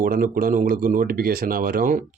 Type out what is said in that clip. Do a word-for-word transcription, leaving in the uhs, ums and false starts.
உடனுக்குடன் உங்களுக்கு நோட்டிஃபிகேஷனாக வரும்.